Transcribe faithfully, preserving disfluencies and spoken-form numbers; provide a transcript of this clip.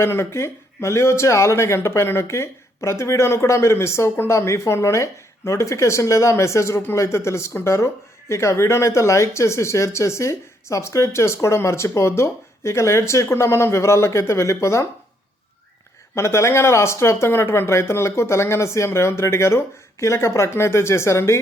పైన నొక్కి మళ్ళీ వచ్చే ఆల్ అనే గంట పైన నొక్కి ప్రతి వీడియోను కూడా మీరు మిస్ అవ్వకుండా మీ ఫోన్లోనే నోటిఫికేషన్ లేదా మెసేజ్ రూపంలో అయితే తెలుసుకుంటారు. ఇక వీడియోని అయితే లైక్ చేసి, షేర్ చేసి, సబ్స్క్రైబ్ చేసుకోవడం మర్చిపోవద్దు. ఇక లేట్ చేయకుండా మనం వివరాల్లోకి అయితే వెళ్ళిపోదాం. మన తెలంగాణ రాష్ట్ర వ్యాప్తంగా ఉన్నటువంటి రైతన్నలకు తెలంగాణ సీఎం రేవంత్ రెడ్డి గారు కీలక ప్రకటన అయితే చేశారండి.